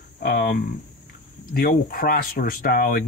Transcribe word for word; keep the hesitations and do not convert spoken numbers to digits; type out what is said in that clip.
Um, the old Chrysler style.